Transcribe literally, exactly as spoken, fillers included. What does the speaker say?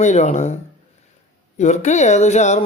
മെയിലുമാണ്. ഇവർക്ക് ഏകദേശം ആറ്.